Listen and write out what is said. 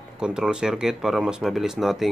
Control circuit para mas mabilis nating